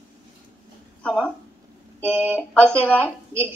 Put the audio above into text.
Tamam. Az evvel bir